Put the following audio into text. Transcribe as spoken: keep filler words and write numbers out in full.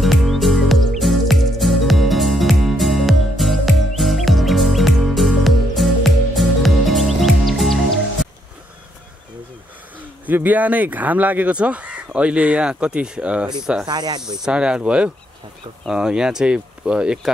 यो बिहानै घाम लागेको छ। अहिले यहाँ कति साढे आठ साढे आठ भयो। यहाँ चाहिँ एक्का।